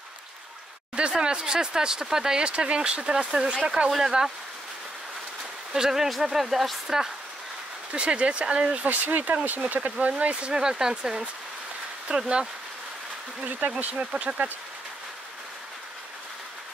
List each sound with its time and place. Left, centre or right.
0.9 s speech: right
5.7 s speech: centre
7.9 s speech: right
8.8 s speech: right
10.0 s speech: right
10.5 s speech: centre
13.6 s speech: right